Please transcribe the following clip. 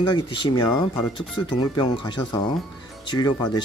생각이 드시면 바로 특수동물병원 가셔서 진료 받으시면.